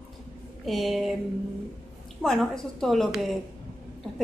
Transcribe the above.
Bueno, eso es todo lo que respecto.